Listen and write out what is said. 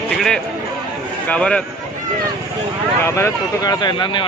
तिकडे गाभाऱ्यात फोटो काढता येणार नाही.